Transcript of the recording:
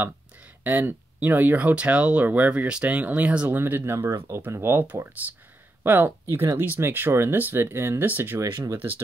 And you know, your hotel or wherever you're staying only has a limited number of open wall ports. Well, you can at least make sure in this situation with this